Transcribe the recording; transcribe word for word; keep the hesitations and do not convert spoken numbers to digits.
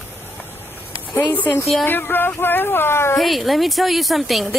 Hey, Cynthia. You broke my heart. Hey, let me tell you something.